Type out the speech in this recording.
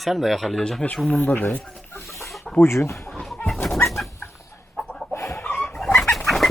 Seni de yakalayacağım. Hiç umurumda değil. Bugün.